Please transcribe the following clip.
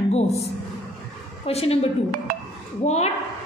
Mangoes. Question number 2. What